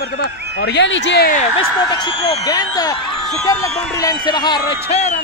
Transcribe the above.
और ये लीजिए विस्फोटक स्ट्रोक, गेंद square leg boundary line से बाहर, 6 रन।